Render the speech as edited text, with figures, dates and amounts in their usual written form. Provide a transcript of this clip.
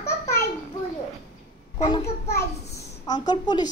Uncle police.